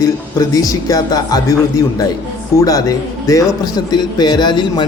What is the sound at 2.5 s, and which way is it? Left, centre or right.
Speech, centre.